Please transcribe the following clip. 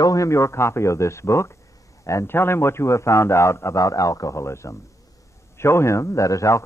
Show him your copy of this book and tell him what you have found out about alcoholism. Show him that as